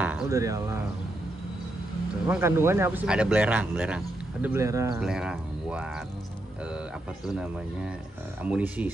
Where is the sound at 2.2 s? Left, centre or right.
Centre.